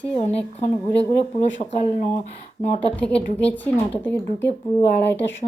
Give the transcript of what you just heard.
অনেকক্ষণ ঘুরে ঘুরে পুরো সকাল 9টা থেকে ঢুকেছি, 9টা থেকে ঢুকে পুরো 2:30টার সময়।